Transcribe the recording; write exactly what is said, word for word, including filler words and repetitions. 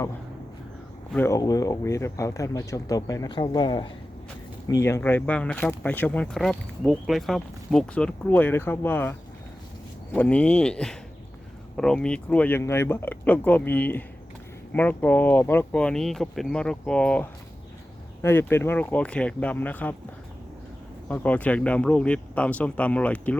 กล้วยออกเวอออกเวเราพาท่านมาชมต่อไปนะครับว่า มีอย่างไรบ้างนะครับ ไปชมกันครับ บุกเลยครับ บุกสวนกล้วยเลยครับว่า วันนี้ เรามีกล้วยยังไงบ้างแล้วก็มี มะละกอมะละกอนี้ก็เป็นมะละกอ น่าจะเป็นมะละกอแขกดำนะครับ มะละกอแขกดำลูกนี้ตำส้มตำอร่อยกิน